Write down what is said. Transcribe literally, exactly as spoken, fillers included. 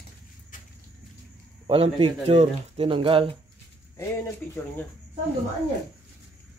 Walang picture. Tinanggal. Eh, yun ang picture niya. Saan dumaan yan?